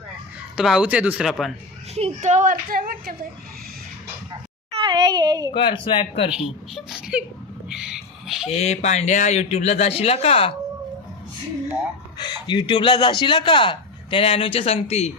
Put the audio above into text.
तो भाऊच आहे दुसरा पण. तो वरचा बघ कसं आहे. हा, हे घे, हे घे. कर, स्वॅग कर तू. ए पांड्या, युट्यूबला जाशील का? युट्यूबला जाशील का? त्या ज्ञानूच्या संगती.